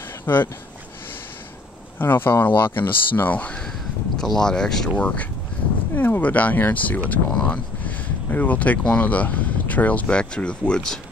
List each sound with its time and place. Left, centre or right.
0.2 s speech: left
2.0 s speech: left
4.2 s speech: centre
5.9 s speech: left; by 11.0 s centre